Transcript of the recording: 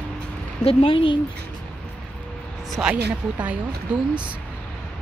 Good morning! So, ayan na po tayo. Dunes.